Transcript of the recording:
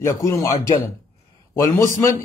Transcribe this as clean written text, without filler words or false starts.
يكون معجلا، والمثمن.